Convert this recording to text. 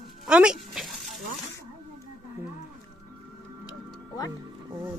Ami. What? Oh.